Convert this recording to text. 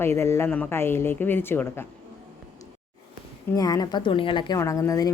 ഇതെല്ലാം നമുക്ക് അയയിലേക്ക് വിരിച്ചു കൊടുക്കാം. ഞാനപ്പോൾ തുണികളൊക്കെ ഉണങ്ങുന്നതിന്.